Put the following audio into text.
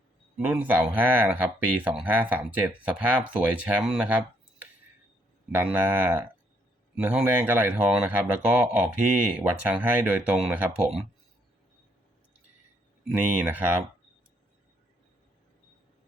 รุ่นเสาห้านะครับ ปี2537สภาพสวยแชมป์นะครับ ด้านหน้า เนื้อทองแดงกระไหลทองนะครับ แล้วก็ออกที่วัดช้างให้โดยตรงนะครับผม นี่นะครับ